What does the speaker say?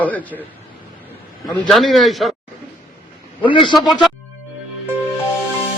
হয়েছে। আমি জানি না এই সরকার 1985।